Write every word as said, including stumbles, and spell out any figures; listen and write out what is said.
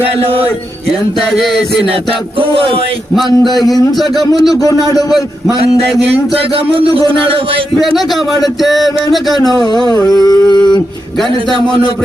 ఎంత చేసిన తక్కువ. మందగించక ముందుకు నడువై, మందగించక ముందుకు నడువై, వెనక పడితే వెనకనోయ్. గణితమును.